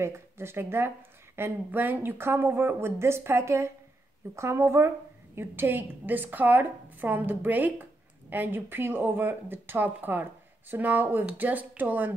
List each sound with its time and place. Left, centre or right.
0.0 s a woman's voice: right